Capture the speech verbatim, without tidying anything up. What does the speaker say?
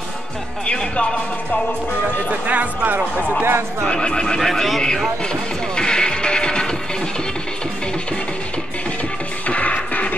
You got the power. It's a dance battle. It's a dance battle. Dance off.